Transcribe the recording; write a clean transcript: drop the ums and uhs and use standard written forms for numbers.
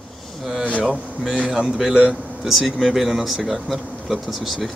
Ja, wir wollten den Sieg mehr wollen als der Gegner. Ich glaube, das ist das Wichtigste.